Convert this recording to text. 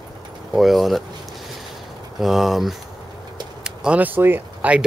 Oil in it. Honestly, I